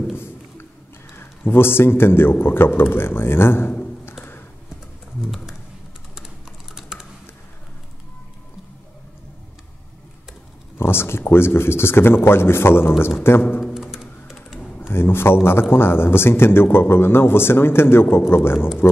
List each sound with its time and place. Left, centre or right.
0.1 s a sound: left
1.1 s a man's voice: left
4.2 s computer keyboard: left
5.2 s typing: centre
6.7 s typing: centre
10.8 s a man's voice: left
13.7 s music: centre
14.3 s typing: centre
14.8 s a man's voice: left